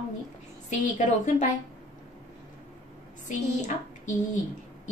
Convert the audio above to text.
นี้ C กระโดดขึ้นไป C up E.